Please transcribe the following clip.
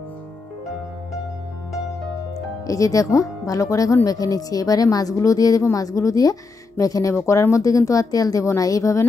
এই যে দেখো ভালো করে এখন মেখে নিচ্ছি। এবারে মাছগুলো দিয়ে দেবো, মাছগুলো দিয়ে মেখে নেব। কড়ার মধ্যে কিন্তু আর তেল দেবো না, এইভাবে।